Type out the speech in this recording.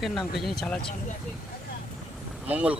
এর নাম কি যিনি চালাচ্ছিলেন? মঙ্গল।